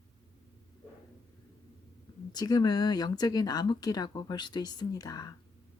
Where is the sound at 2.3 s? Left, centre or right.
Centre.